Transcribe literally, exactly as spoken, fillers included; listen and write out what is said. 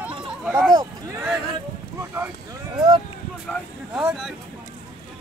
Babuk.